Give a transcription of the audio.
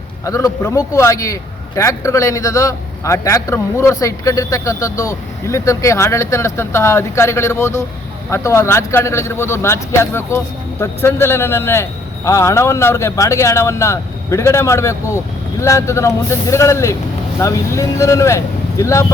ಅದರಲ್ಲೂ ಪ್ರಮುಖವಾಗಿ ಟ್ರ್ಯಾಕ್ಟರ್ಗಳೇನಿದೋ ಆ ಟ್ರ್ಯಾಕ್ಟರ್ 3 ವರ್ಷ ಇಟ್ಕೊಂಡಿರ್ತಕ್ಕಂಥದ್ದು ಇಲ್ಲಿ ತನಕ ಆಡಳಿತ ನಡೆಸಿದಂತಹ ಅಧಿಕಾರಿಗಳಿರ್ಬೋದು ಅಥವಾ ರಾಜಕಾರಣಿಗಳಿರ್ಬೋದು, ನಾಚಿಕೆ ಆಗಬೇಕು. ತಕ್ಷಣದಲ್ಲೇ ಆ ಹಣವನ್ನು ಅವ್ರಿಗೆ ಬಾಡಿಗೆ ಹಣವನ್ನು ಬಿಡುಗಡೆ ಮಾಡಬೇಕು. ಇಲ್ಲ ಅಂತಂದ್ರೆ ನಾವು ಮುಂದಿನ ದಿನಗಳಲ್ಲಿ ನಾವು ಇಲ್ಲಿಂದಲೂ ಜಿಲ್ಲಾ.